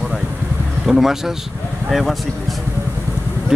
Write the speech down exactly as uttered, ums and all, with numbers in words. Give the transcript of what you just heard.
Το όνομά σας; Ε, Βασίλης.